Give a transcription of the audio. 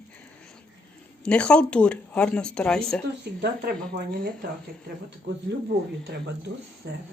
Не халтур, гарно старайся. Тісто завжди треба, Ваня, не так, як треба, тако з любов'ю треба до себе.